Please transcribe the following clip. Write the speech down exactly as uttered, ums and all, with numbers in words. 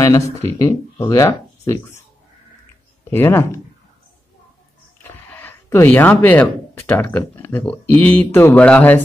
Minus three T हो गया six, ठीक है ना। तो यहाँ पे अब स्टार्ट करते हैं। देखो ई तो बड़ा है।